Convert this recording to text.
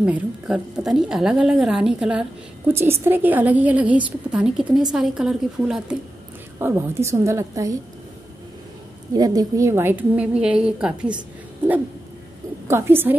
Maroon colour, पता नहीं अलग अलग रानी कलर, कुछ इस तरह के अलग ही अलग है। इस पर पता नहीं कितने सारे कलर के फूल आते हैं और बहुत ही सुंदर लगता है। इधर देखो ये वाइट में भी है, ये काफ़ी मतलब काफ़ी सारे।